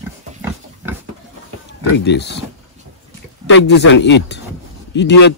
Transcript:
Take this. Take this and eat. Idiot.